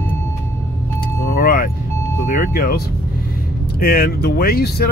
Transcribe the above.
All right, so there it goes. And the way you set